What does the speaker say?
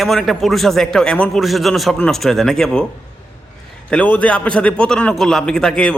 এমন একটা পুরুষ আছে, একটা এমন পুরুষের জন্য স্বপ্ন নষ্ট হয়ে যায় নাকি আপু? তাহলে ও যে আপনার সাথে প্রতারণা করলো, আপনি কি তাকে